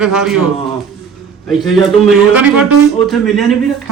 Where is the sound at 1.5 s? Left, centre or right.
Centre.